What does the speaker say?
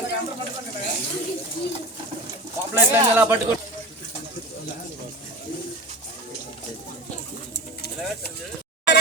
పాంప్లెట్లన్నీ ఎలా పట్టుకో.